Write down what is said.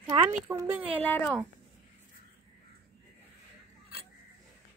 சாமி கும்பிடுங்க எல்லாரும்.